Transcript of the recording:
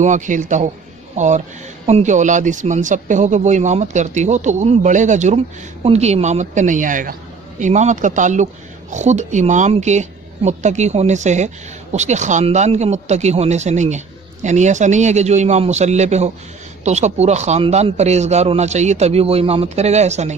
जुआ खेलता हो और उनके औलाद इस मनसब पे हो कि वो इमामत करती हो, तो उन बड़े का जुर्म उनकी इमामत पे नहीं आएगा। इमामत का ताल्लुक ख़ुद इमाम के मुत्तकी होने से है, उसके ख़ानदान के मुत्तकी होने से नहीं है। यानी ऐसा नहीं है कि जो इमाम मुसल्ले पे हो तो उसका पूरा ख़ानदान परहेज़गार होना चाहिए तभी वो इमामत करेगा, ऐसा नहीं।